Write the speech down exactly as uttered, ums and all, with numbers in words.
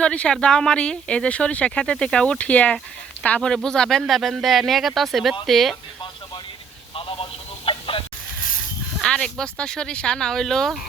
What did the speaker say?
সরিষার দাও মারি, এই যে সরিষা খেতে থেকে উঠিয়ে তারপরে বোঝা বেন্দা বেন্দা নিয়ে গেতাছে বেতে। আরেক বস্তা সরিষা আনা হইলো।